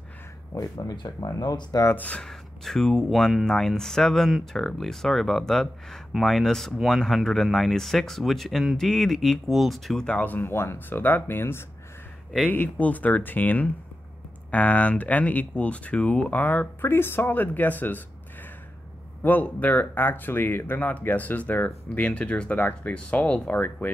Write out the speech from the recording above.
Wait, let me check my notes. That's 2197, terribly sorry about that, minus 196, which indeed equals 2001. So that means a equals 13 and n equals 2 are pretty solid guesses. Well, they're not guesses, they're the integers that actually solve our equation.